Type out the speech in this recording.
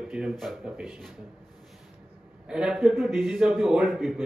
Bacterium का patient था। Adapted to disease of the old people.